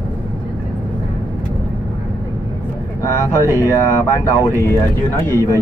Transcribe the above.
Thôi thì ban đầu thì chưa nói gì về.